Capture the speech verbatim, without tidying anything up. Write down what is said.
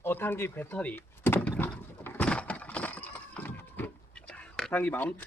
어탄기 배터리, 어탄기 mount.